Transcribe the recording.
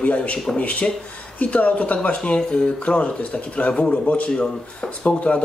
Bujają się po mieście i to auto tak właśnie krąży. To jest taki trochę wół roboczy, on z punktu A do